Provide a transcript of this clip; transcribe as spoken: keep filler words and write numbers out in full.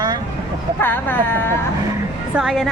Tama. So ayan na.